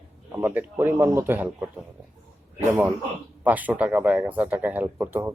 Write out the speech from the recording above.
আমাদের পরিমাণ মতো হেল্প করতে হবে। যেমন 500 টাকা বা 1000 টাকা হেল্প করতে হবে।